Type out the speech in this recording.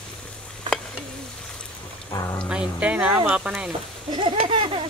మా ఇంటైనా బాపనైనా.